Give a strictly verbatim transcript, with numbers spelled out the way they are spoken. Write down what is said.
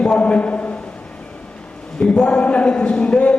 Department department అన్ని తీసుకుంటే.